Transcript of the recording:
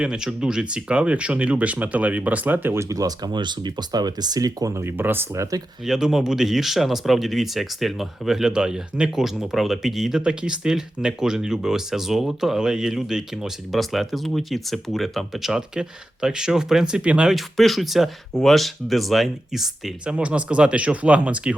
Годинничок дуже цікавий. Якщо не любиш металеві браслети, ось, будь ласка, можеш собі поставити силіконовий браслетик. Я думав, буде гірше, а насправді дивіться, як стильно виглядає. Не кожному, правда, підійде такий стиль, не кожен любить ось це золото, але є люди, які носять браслети золоті, цепури, там печатки. Так що, в принципі, навіть впишуться у ваш дизайн і стиль. Це можна сказати, що флагманський.